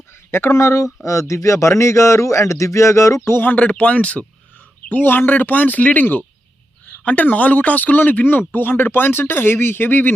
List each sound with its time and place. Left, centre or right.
0.1 s speech: left
1.3 s speech: left
3.4 s speech: left
4.9 s speech: left